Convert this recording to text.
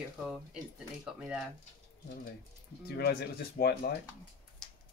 Beautiful. Instantly got me there. Lovely. Do you realise it was just white light?